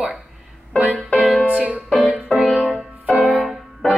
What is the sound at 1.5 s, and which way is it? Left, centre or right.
Music, right.